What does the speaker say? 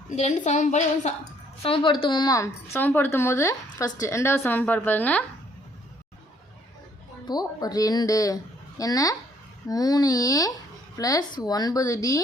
இந்த ரெண்டு சமன்பாடு வந்து சமப்படுத்துவோமா? சமப்படுத்தும் போது ஃபஸ்ட்டு ரெண்டாவது சமன்பாடு பாருங்கள். இப்போது ரெண்டு என்ன? 3a plus 9d.